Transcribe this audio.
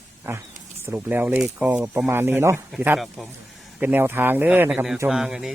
อ่ะสรุปแล้วเลขก็ประมาณนี้เนาะพี่ทัศน์ ครับผม เป็นแนวทางเด้อนะครับคุณผู้ชม เป็นแนวทางอันนี้